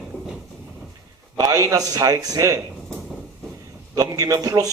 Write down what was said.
마이너스 4x에 넘기면 플러스.